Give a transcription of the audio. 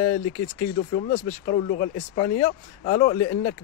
اللي كيتقيدوا فيهم الناس باش يقراو اللغة الاسبانية. Alors لأنك.